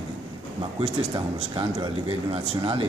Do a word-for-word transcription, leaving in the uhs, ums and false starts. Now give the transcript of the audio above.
Ma questo è stato uno scandalo a livello nazionale.